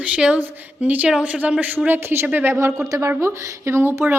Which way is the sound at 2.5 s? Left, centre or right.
Right.